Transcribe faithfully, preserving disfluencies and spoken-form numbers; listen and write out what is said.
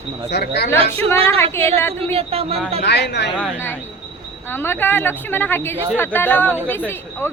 सरकार लक्ष्मण हाकेला तुम्ही नेता मानता? नाही नाही. नाही. अं, मग लक्ष्मण हाके जे स्वतःला ओबीसी.